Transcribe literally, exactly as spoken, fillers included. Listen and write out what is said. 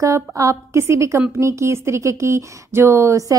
आप किसी भी कंपनी की इस तरीके की जो।